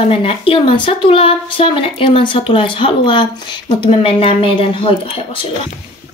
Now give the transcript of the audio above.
Mennään ilman satulaa. Saa mennä ilman satulaa, jos haluaa, mutta me mennään meidän hoitohevosilla.